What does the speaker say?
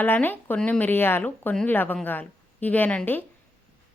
అలానే కొన్ని మిరియాలు, కొన్ని లవంగాలు, ఇవేనండి.